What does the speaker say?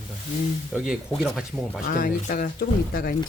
여기에 고기랑 같이 먹으면 맛있겠네. 아, 이따가 조금 이따가 이제.